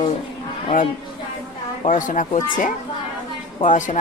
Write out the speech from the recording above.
ওরা পড়াশোনা করছে, পড়াশোনা।